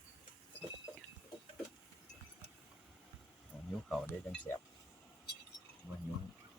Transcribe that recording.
หิวข้าวเด้จั่งแซ่บ บ่หิว